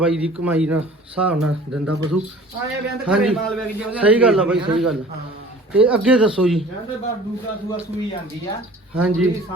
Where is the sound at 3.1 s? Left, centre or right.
Centre.